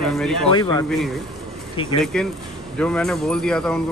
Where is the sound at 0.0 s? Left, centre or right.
Centre.